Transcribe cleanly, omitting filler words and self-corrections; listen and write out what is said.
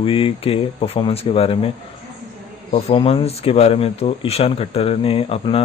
movie के performance के बारे में तो ईशान खट्टर ने अपना